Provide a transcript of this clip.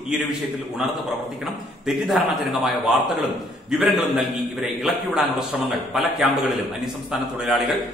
ഈ ഒരു വിഷയത്തിൽ ഉണർന്ന് പ്രവർത്തിക്കണം. തെറ്റിദ്ധാരണാജനകമായ വാർത്തകളും വിവരങ്ങളും നൽകി ഇവരെ ഇളക്കിവിടാനുള്ള ശ്രമങ്ങൾ പല ക്യാമ്പുകളിലും അന്യസംസ്ഥാന തൊഴിലാളികൾ